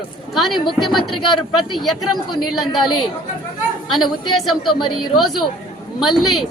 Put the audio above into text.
కానీ ముఖ్యమంత్రి గారు ప్రతి ఎకరంకు నీళ్లు అందాలి అనే ఉద్దేశంతో మరి ఈ రోజు మళ్ళీ.